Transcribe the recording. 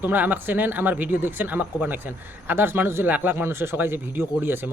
তোমরা আমাক চেনেন, আমার ভিডিও দেখছেন, আমাক কবা নাকছেন। আদার্স মানুষ যে লাখ লাখ মানুষের সবাই যে ভিডিও করি আছে।